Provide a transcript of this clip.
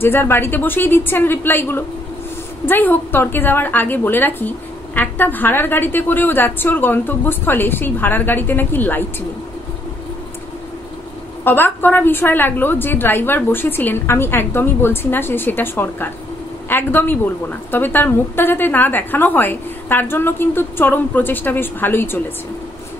যে যার বাড়িতে বসেই দিচ্ছেন রিপ্লাইগুলো। যাই হোক, তর্কে যাওয়ার আগে বলে রাখি, একটা ভাড়ার গাড়িতে করেও যাচ্ছে ওর গন্তব্যস্থলে, সেই ভাড়ার গাড়িতে নাকি লাইট নেই। অবাক করা বিষয় লাগলো যে ড্রাইভার বসেছিলেন, আমি একদমই বলছি না সেটা সরকার, একদমই বলবো না, তবে তার মুখটা যাতে না দেখানো হয় তার জন্য কিন্তু চরম প্রচেষ্টা বেশ ভালোই চলেছে।